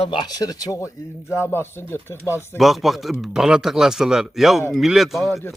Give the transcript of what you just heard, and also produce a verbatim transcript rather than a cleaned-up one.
Aşırı çok imza mı atsın diyor, tıkmazsın. Bak bak, bana tıklasalar. Ya millet Bana diyor.